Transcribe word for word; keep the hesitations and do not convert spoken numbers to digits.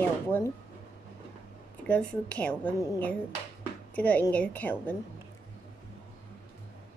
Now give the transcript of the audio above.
Kelvin，这个是 Kelvin，应该是，这个应该是 Kelvin。